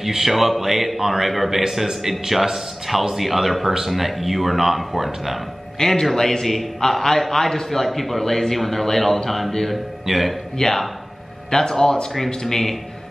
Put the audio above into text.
You show up late on a regular basis, it just tells the other person that you are not important to them. And you're lazy. I just feel like people are lazy when they're late all the time, dude. Yeah. Yeah. That's all it screams to me.